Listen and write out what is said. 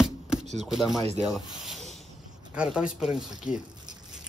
Preciso cuidar mais dela. Cara, eu tava esperando isso aqui.